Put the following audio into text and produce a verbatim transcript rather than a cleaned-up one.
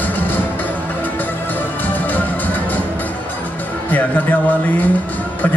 Ya, akan diawali.